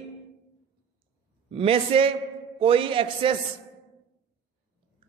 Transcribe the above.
में से कोई एक्सेस।